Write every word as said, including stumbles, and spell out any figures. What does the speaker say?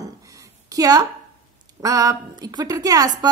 क्या इक्वेटर के आसपास।